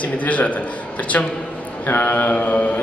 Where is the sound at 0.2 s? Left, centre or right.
Left.